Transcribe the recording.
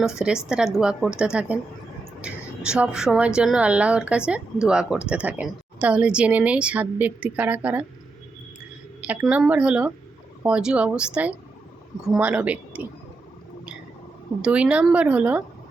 ফেরেশতারা দোয়া করতে থাকেন, সব সময়ের জন্য আল্লাহর কাছে দোয়া করতে থাকেন। তাহলে জেনে নেই সাত ব্যক্তি কারা কারা। ১ নম্বর হলো অজু অবস্থায় ঘুমানো ব্যক্তি। ২ নম্বর হলো